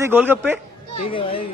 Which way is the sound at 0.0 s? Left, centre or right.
Centre.